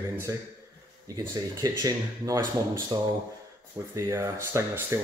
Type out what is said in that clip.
Into. You can see kitchen, nice modern style with the stainless steel.